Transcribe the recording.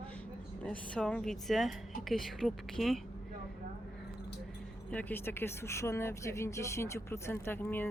Są, widzę, jakieś chrupki. Jakieś takie suszone w 90% mięso.